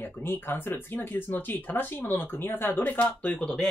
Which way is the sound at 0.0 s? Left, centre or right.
Left.